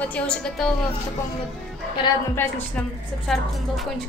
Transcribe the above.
Вот я уже готова в таком вот парадном праздничном с обшарпанным балкончиком.